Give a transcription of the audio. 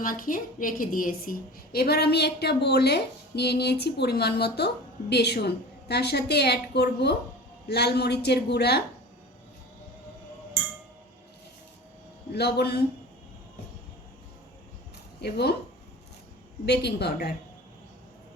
মাখিয়ে রেখে দিয়েছি। এবার আমি একটা বোলে নিয়ে নিয়েছি পরিমাণ মতো বেসন, তার সাথে অ্যাড করব লাল মরিচের গুঁড়া, লবণ এবং বেকিং পাউডার।